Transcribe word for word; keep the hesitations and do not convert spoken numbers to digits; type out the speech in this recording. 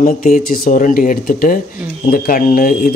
தேய்ச்சி சுரண்டி எடுத்துட்டு இந்த கண் இது.